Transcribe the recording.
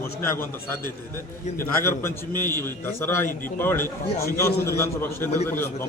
ಘೋಷಣೆ ಆಗುವಂಥ ಸಾಧ್ಯತೆ ಇದೆ. ಈ ನಾಗರ ಪಂಚಮಿ, ಈ ದಸರಾ, ಈ ದೀಪಾವಳಿ ಶಿಗ್ಗಾಂವ್ ವಿಧಾನಸಭಾ ಕ್ಷೇತ್ರದಲ್ಲಿ ಒಂದು.